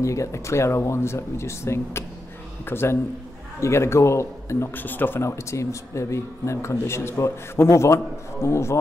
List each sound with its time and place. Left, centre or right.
0.0 s a man's voice: left